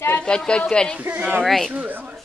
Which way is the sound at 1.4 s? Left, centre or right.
Centre.